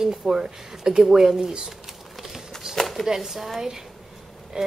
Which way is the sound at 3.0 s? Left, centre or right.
Centre.